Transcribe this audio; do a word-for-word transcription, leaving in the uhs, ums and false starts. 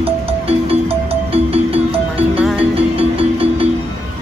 Come on, come on.